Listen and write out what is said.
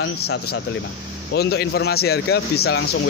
115. Untuk informasi harga bisa langsung.